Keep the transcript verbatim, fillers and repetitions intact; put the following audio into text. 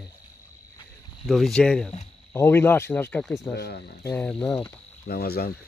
Doviđenja. A ovi naši, znaš kakvi su naši? Da, ne. E, naopak. Namazanti.